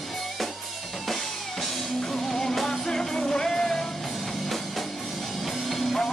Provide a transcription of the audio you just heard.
Cool lights in the wind.